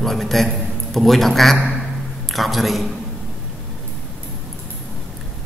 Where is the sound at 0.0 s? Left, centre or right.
Centre.